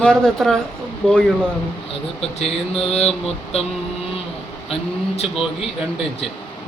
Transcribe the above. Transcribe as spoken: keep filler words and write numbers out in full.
ഭാരത് എത്ര ബോഗിയുള്ളതാണ്? അതിപ്പോൾ ചെയ്യുന്നത് മൊത്തം അഞ്ച് ബോഗി, രണ്ട് എഞ്ചിൻ.